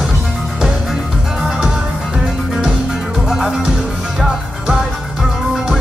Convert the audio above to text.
Every time I think of you, I feel shot right through.